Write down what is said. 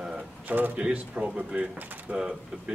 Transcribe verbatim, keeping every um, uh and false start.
Turkey is probably the, the